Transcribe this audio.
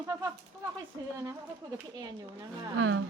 เพราะว่าค่อยซื้อนะเพราะค่อยคุยกับพี่แอนอยู่นะว่า อ่า